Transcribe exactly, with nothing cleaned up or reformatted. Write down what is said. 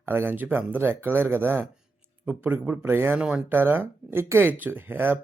అలాగని చెప్పి అందరూ ఎక్కలేరు కదా. ఇప్పటికిప్పుడు ప్రయాణం అంటారా, ఎక్కేయచ్చు. హ్యాపీ.